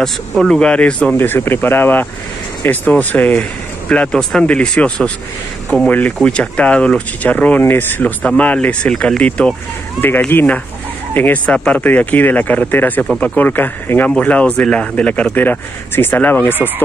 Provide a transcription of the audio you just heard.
O lugares donde se preparaba estos platos tan deliciosos como el cuy chactado, los chicharrones, los tamales, el caldito de gallina. En esta parte de aquí de la carretera hacia Pampacolca, en ambos lados de la carretera se instalaban estos.